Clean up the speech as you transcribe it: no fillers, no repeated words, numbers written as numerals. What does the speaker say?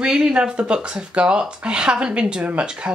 Really love the books I've got. I haven't been doing much